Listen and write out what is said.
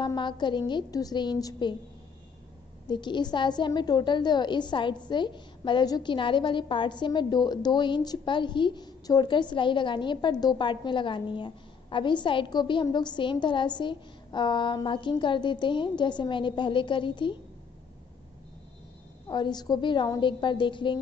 Mark करेंगे दूसरे inch पे। देखिए इस तरह से हमें टोटल इस साइड से मतलब जो किनारे वाले पार्ट से हमें दो इंच पर ही छोड़कर सिलाई लगानी है, पर दो पार्ट में लगानी है। अब इस साइड को भी हम लोग सेम तरह से मार्किंग कर देते हैं जैसे मैंने पहले करी थी, और इसको भी राउंड एक बार देख लेंगे।